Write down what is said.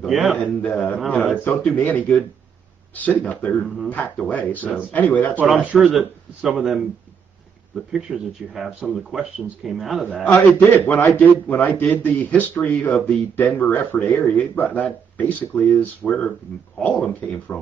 And you know, don't do me any good sitting up there packed away. So anyway, that's. But I'm sure that some of them, the pictures that you have, some of the questions came out of that. It did. When I did the history of the Denver Ephrata area, but that basically is where all of them came from.